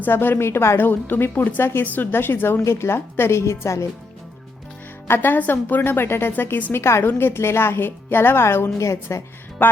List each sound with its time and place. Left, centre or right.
0.0 s a woman's voice: left
5.0 s a woman's voice: left